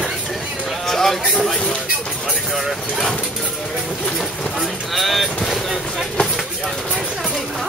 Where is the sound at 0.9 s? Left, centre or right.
Centre.